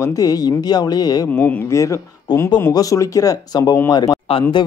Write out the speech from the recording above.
வந்து இந்தியாவிலேயே வெறும் ரொம்ப முகசுளிக்கிற சம்பவமாக இருக்கு. அந்த.